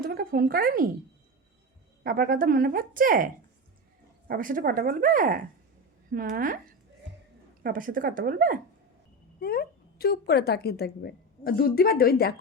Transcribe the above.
তোমাকে ফোন করেনি? বাবার কথা মনে পড়ছে? বাবার সাথে কথা বলবে? মা বাবার সাথে কথা বলবে? চুপ করে তাকিয়ে থাকবে। দুধ দিবা? ওই দেখো।